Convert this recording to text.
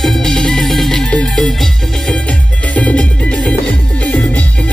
(no speech)